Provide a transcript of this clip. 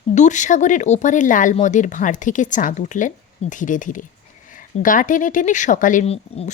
দূরসাগরের ওপারে লাল মদের ভাঁড় থেকে চাঁদ উঠলেন ধীরে ধীরে। গা টেনে টেনে সকালের।